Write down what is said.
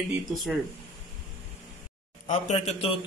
Ready to serve. After 2